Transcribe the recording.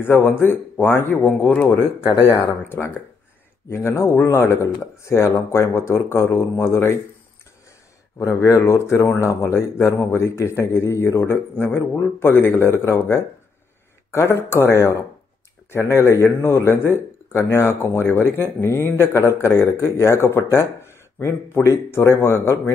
இதை வந்து வாங்கி உங்கள் ஊரில் ஒரு கடையை ஆரம்பிக்கலாங்க. எங்கன்னா உள்நாடுகளில் சேலம், கோயம்புத்தூர், கரூர், மதுரை, அப்புறம் வேலூர், திருவண்ணாமலை, தருமபுரி, கிருஷ்ணகிரி, ஈரோடு, இந்த மாதிரி உள்பகுதிகளில் இருக்கிறவங்க கடற்கரையோரம் சென்னையில் எண்ணூர்லேருந்து கன்னியாகுமரி வரைக்கும் நீண்ட கடற்கரை இருக்குது. ஏகப்பட்ட மீன்பிடி துறைமுகங்கள், மீன்.